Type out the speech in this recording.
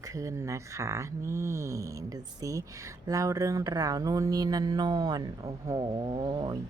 ขึ้นนะคะ นี่ดูซิเล่าเรื่องราวนู่นนี่นั่นโน่นโอ้โห